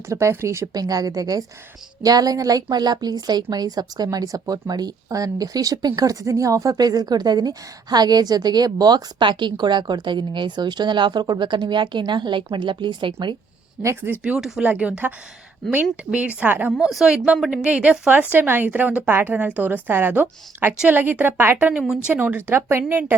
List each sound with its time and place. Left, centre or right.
0.1 s speech: right
0.8 s a woman's voice: right
13.8 s a woman's voice: right
14.3 s speech: centre
14.6 s a woman's voice: centre
16.7 s a woman's voice: centre; by 21.7 s right
21.7 s a woman's voice: centre